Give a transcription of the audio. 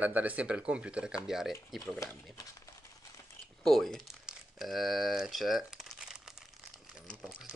Andare sempre al computer e cambiare i programmi. Poi c'è, vediamo un po' questo.